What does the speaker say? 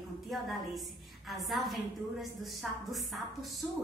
Com tia Odalice, As Aventuras do Sapo Suê.